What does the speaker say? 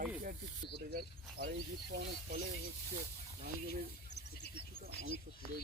ঘটে যায়। আর এই বিস্ফোরণের ফলে হচ্ছে ধান জমির কিছুটা অংশ পুড়ে।